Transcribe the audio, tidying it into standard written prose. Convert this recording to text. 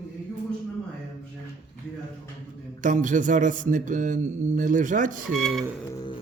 Його ж немає вже, дев'ятого будинку. Там вже зараз не лежать.